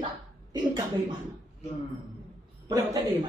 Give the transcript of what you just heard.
Engka paimeng. Pada matanya.